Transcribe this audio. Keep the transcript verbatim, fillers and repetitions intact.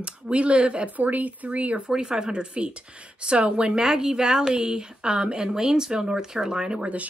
We live at forty-three or forty-five hundred feet. So when Maggie Valley um, and Waynesville, North Carolina, where the